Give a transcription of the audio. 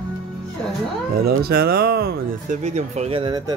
שלום. שלום שלום, אני עושה וידאו מפרגן לנטע.